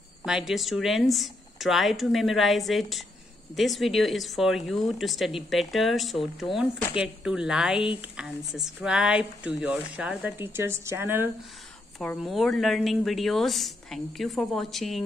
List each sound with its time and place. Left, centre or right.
0.2 s speech: centre
12.0 s speech: centre